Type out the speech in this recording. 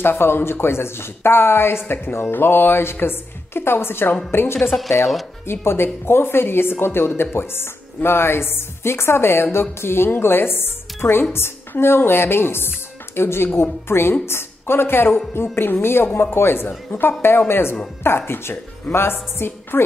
Está falando de coisas digitais, tecnológicas. Que tal você tirar um print dessa tela e poder conferir esse conteúdo depois? Mas fique sabendo que em inglês, print não é bem isso. Eu digo print quando eu quero imprimir alguma coisa, no papel mesmo. Tá, teacher, mas se print